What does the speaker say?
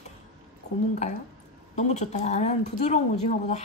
고문가요? 너무 좋다. 나는 부드러운 오징어보다.